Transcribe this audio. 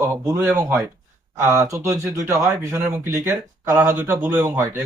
Blue এবং white. 14 ইঞ্চি দুইটা হয়, ভিশনের এবং ক্লিকের কালার হয় দুইটা, ব্লু এবং হোয়াইট।